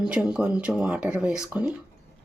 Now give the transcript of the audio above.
కొంచెం కొంచెం వాటర్ వేసుకొని.